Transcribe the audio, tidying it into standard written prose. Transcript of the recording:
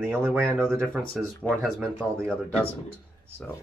The only way I know the difference is one has menthol, the other doesn't. So.